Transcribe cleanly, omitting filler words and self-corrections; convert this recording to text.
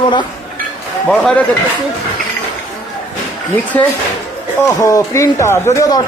না, বড় ভাইরা দেখতেছি নিচ্ছে। ওহো, প্রিন্টার যদিও দরকার।